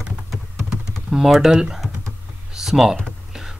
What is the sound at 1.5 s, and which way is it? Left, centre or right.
Speech, centre.